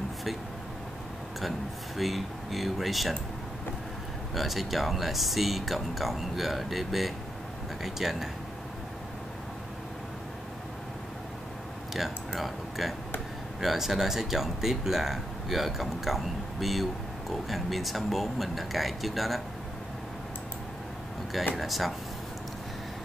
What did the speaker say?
Configuration, rồi sẽ chọn là C cộng cộng GDB là cái trên này. Chưa? Rồi ok. Rồi sau đó sẽ chọn tiếp là G cộng cộng build của thằng Win 64 mình đã cài trước đó đó. Ok, là xong.